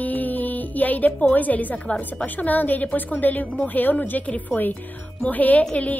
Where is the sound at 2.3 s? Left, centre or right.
Left.